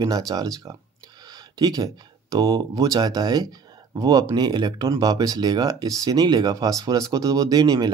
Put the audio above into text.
बिना चार्ज का, ठीक है। तो वो चाहता है वो अपने इलेक्ट्रॉन वापस लेगा, इससे नहीं लेगा, फास्फोरस को तो वो देने में।